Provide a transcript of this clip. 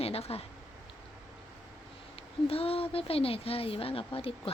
ไหนแล้วค่ะ คุณพ่อไม่ไปไหนค่ะ อยู่บ้านกับพ่อดีกว่า